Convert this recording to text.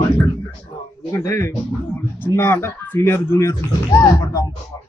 ఎందుకంటే చిన్న అంటే సీనియర్ జూనియర్స్ ఉంటారు, గొడవలు పడుతూ ఉంటారు. వాళ్ళు.